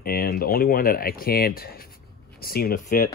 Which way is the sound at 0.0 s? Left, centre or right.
Left.